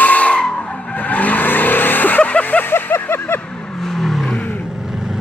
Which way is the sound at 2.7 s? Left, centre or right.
Left.